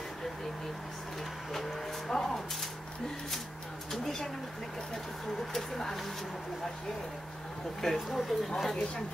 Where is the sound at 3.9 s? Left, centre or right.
Centre.